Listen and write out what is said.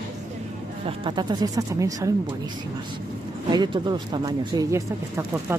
Las patatas estas también salen buenísimas. Hay de todos los tamaños, ¿eh? Y esta que está cortada.